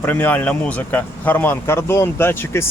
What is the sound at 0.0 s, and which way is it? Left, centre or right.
Speech, centre.